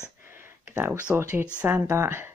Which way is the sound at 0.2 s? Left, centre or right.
Right.